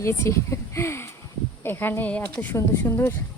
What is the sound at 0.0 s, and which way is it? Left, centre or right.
A woman's voice, left.